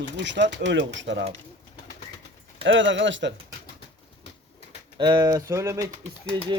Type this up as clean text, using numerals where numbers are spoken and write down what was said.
Kuşlar öyle kuşlar abi. Evet arkadaşlar. Söylemek isteyeceğim.